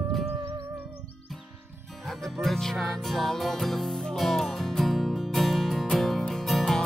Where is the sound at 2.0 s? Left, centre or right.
Centre.